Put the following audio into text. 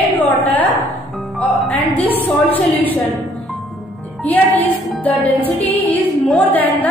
Water and this salt solution. Here is the density is more than the